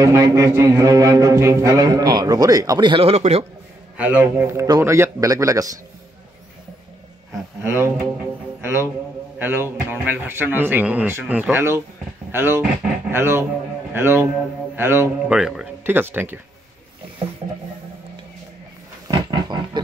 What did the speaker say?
Mic testing, hello, 1 2 3, hello. অঁ, ৰ'ব দেই, আপুনি হেল্ল' হেল্ল' কৈ দিয়ক। হেল্ল'। ৰ'ব, ইয়াত বেলেগ বেলেগ আছে। Hello, hello, hello, normal version আছে, ইকো ভাৰ্চন আছে। Hello, hello, hello, hello, hello. বঢ়িয়া বঢ়িয়া, ঠিক আছে, thank you.